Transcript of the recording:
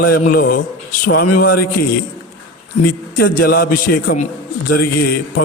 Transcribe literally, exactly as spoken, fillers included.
ఆలయంలో స్వామివారికి నిత్య జలాభిషేకం జరిగే.